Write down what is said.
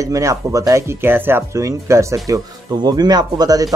मैंने आपको बताया कि कैसे आप ज्वाइन कर सकते हो, तो वो भी मैं आपको बता देता।